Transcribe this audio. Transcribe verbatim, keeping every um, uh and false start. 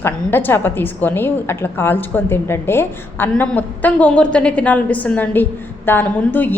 కండ చేప తీసుకొని అట్లా కాల్చుకొని తింటంటే అన్నం మొత్తం గోంగూరతోనే తినాలనిపిస్తుందండి. దాని ముందు.